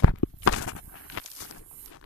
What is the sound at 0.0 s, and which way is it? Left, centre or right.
Walk, left.